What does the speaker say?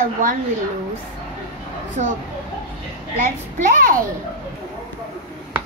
One will lose. So let's play.